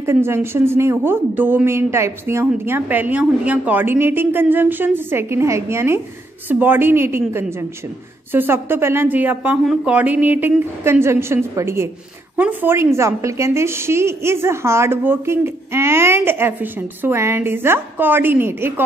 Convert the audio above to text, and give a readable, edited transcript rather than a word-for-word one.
کنجنکشنز نیں، اوہ دو مین ٹائپس دیاں ہوندیاں۔ پہلیاں ہوندیاں کوآرڈینیٹنگ کنجنکشنز، سیکنڈ ہیگیاں نیں سب آرڈینیٹنگ کنجنکشن۔ سو سب توں پہلاں جے آپاں ہن کوآرڈینیٹنگ کنجنکشنز پڑھیے، ہن فار ایگزامپل کہندے، "She is hard working and efficient." So and is a coordinate. ایہہ۔